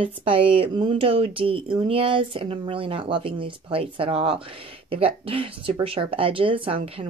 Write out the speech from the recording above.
It's by Mundo de Uñas, and I'm really not loving these plates at all. They've got super sharp edges, so I'm kind of